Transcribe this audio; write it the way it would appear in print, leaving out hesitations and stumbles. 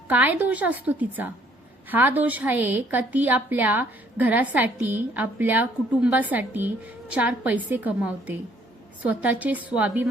काय दोष असतो तिचा? हा दोष आहे का ती आपल्या घरासाठी, आपल्या कुटुंबासाठी चार पैसे कमावते, स्वतःचे स्वाभिमान.